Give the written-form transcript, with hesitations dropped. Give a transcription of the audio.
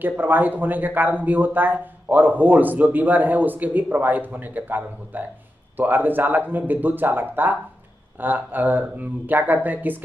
के प्रवाहित होने के कारण भी होता है और होल्स जो बीवर है उसके भी प्रवाहित होने के कारण होता है। तो अर्धचालक में विद्युत चालकता क्या कहते हैं, किसके